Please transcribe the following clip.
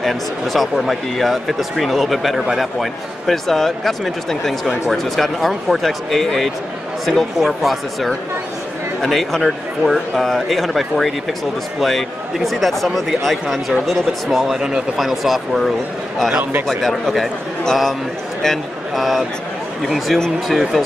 And the software might be fit the screen a little bit better by that point. But it's got some interesting things going for it. So it's got an ARM Cortex A8 single core processor, an 800 by 480 pixel display. You can see that some of the icons are a little bit small. I don't know if the final software will have them look like that. Okay. And you can zoom to full